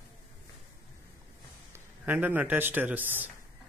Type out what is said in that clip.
And an attached terrace.